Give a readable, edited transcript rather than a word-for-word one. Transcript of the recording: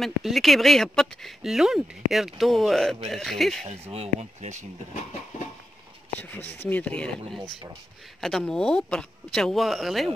اللي كيبغي يهبط اللون يردو خفيف. شحال زويون 30 درهم. شوفوا 600 ريال البنات. هذا موبرا حتى هو غليظ.